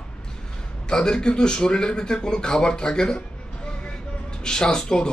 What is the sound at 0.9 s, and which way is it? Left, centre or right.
Speech, centre.